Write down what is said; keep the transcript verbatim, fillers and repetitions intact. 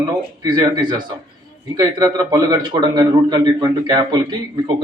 తీసేయని తీసేస్తాం. ఇంకా ఇతరత్ర పళ్ళు కరుచుకోవడం కానీ, root canal treatment, క్యాపులకి మీకు ఒక.